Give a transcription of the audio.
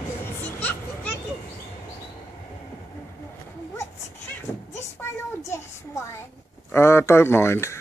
Which cat? This one or this one? Don't mind.